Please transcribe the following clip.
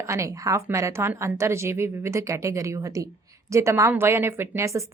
અને half marathon અંતર જેવી વિવિધ કેટેગરીઓ હતી, જે તમામ વય અને ફિટનેસ.